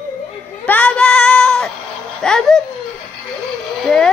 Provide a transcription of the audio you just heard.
Baba! Baba!